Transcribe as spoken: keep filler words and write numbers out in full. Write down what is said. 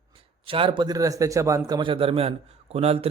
चार पदरी रस्त्याच्या बांधकामाच्या दरम्यान कुणाला तरी.